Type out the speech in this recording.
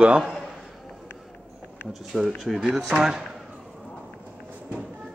Well, I'll just show you the other side.